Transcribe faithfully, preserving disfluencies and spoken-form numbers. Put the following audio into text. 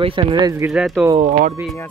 भाई सनराइज गिर रहा है तो और भी यहाँ।